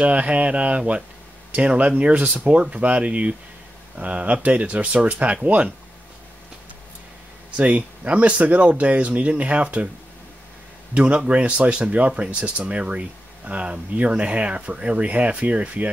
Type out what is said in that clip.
Had, what, 10 or 11 years of support, provided you updated to Service Pack 1. See, I miss the good old days when you didn't have to do an upgrade installation of your operating system every year and a half or every half year if you